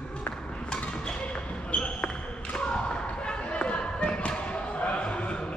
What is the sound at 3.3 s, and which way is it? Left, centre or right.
Basketball bounce, left.